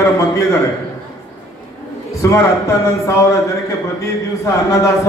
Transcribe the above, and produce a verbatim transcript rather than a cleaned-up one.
ಮಕ್ಕಳಿದ್ದಾರೆ. ಸುಮಾರು ಹತ್ತು ಹನ್ನೊಂದು ಸಾವಿರ ಜನಕ್ಕೆ ಪ್ರತಿ ದಿವಸ ಅನ್ನದಾಸ.